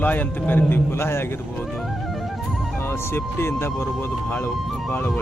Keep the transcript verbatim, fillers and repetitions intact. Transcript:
ಕುಳಾಯಿ ಅಂತ ಕರಿತೀವಿ, ಕುಳಾಯಿ ಆಗಿರ್ಬೋದು, ಸೇಫ್ಟಿಯಿಂದ ಬರ್ಬೋದು. ಭಾಳ ಭಾಳ.